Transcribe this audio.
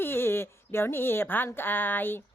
เดี๋ยวนี้ผ่านกาย